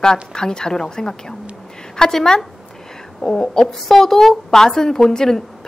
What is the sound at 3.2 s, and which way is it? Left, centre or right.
A child's voice, centre.